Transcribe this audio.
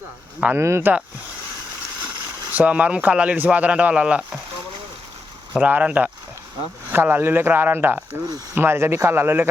అంతా సోమవారం కళ్ళాలు ఇడిచిపోతారంట వాళ్ళ రారంట, కళ్ళల్లోకి రారంట. మరి అది కళ్ళల్లోకి.